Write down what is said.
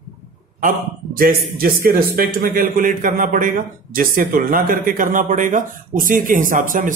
अब जिसके रिस्पेक्ट में कैलकुलेट करना पड़ेगा, जिससे तुलना करके करना पड़ेगा, उसी के हिसाब से हम।